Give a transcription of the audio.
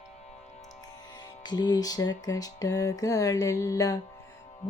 ಕ್ಲೇಶ ಕಷ್ಟಗಳೆಲ್ಲ.